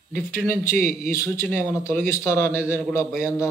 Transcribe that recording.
Nifty నుంచి ఈ సూచిని ఏమైనా తొలగిస్తారా అనేది కూడా భయాందోళన.